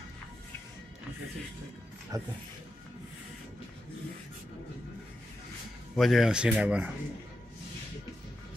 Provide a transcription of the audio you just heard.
Hát, vagy olyan színe van.